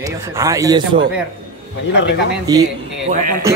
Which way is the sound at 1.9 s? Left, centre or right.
Left.